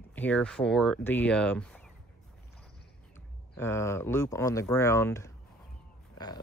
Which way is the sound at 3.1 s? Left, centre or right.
Centre.